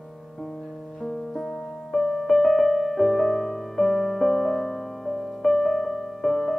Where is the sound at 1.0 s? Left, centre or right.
Centre.